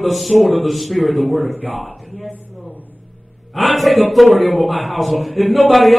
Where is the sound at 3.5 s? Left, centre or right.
Centre.